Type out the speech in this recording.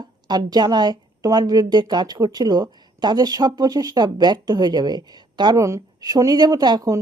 আর যারা তোমার বিরুদ্ধে কাজ করছিল তাদের সব প্রচেষ্টা ব্যর্থ হয়ে যাবে, কারণ শনি দেবতা এখন।